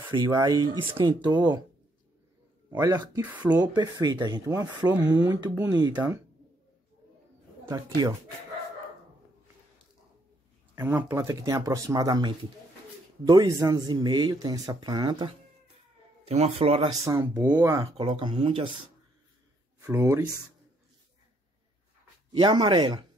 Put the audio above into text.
Frio, aí esquentou. Olha que flor perfeita, gente. Uma flor muito bonita, hein? Tá aqui, ó. É uma planta que tem aproximadamente 2 anos e meio, tem essa planta. Tem uma floração boa, coloca muitas flores. E a amarela?